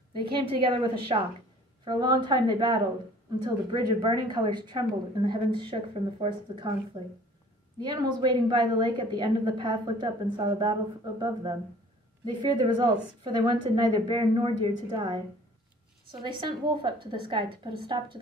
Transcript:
They came together with a shock. For a long time they battled, until the bridge of burning colors trembled and the heavens shook from the force of the conflict. The animals waiting by the lake at the end of the path looked up and saw the battle above them. They feared the results, for they wanted neither bear nor deer to die. So they sent Wolf up to the sky to put a stop to